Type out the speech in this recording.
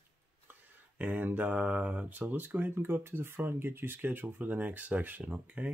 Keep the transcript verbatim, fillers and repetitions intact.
And uh, so let's go ahead and go up to the front and get you scheduled for the next section, okay?